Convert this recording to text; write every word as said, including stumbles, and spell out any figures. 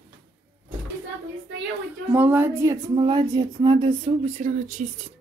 Молодец, молодец. Надо зубы все равно чистить.